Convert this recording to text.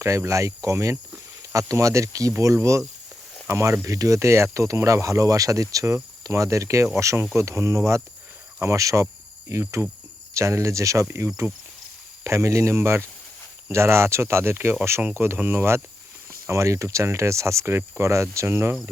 Like, comment. আর তোমাদের কি বলবো, আমার ভিডিওতে এত তোমরা ভালোবাসা দিচ্ছ, তোমাদেরকে অসংখ্য ধন্যবাদ। আমার সব ইউটিউব চ্যানেলে যেসব YouTube family member যারা আছো তাদেরকে অসংখ্য ধন্যবাদ আমার ইউটিউব চ্যানেলটা সাবস্ক্রাইব করার জন্য।